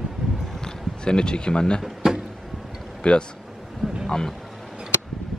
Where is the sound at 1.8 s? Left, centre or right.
Centre.